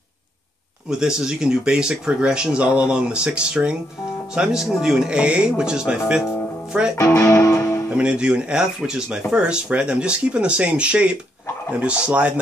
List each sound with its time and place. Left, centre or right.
0.8 s speech: centre
7.2 s music: left
7.9 s speech: centre